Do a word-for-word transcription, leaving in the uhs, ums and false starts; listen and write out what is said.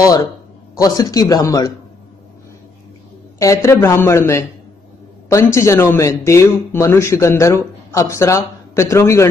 और कौशिकी ब्राह्मण। ऐतरेय ब्राह्मण में पंचजनों में देव, मनुष्य, गंधर्व, अप्सरा, पितरों की गणना।